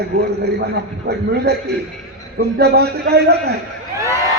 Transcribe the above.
गोर गरिबांना फुकट मिळू द्या की, तुमच्या बाजू काय जात आहे?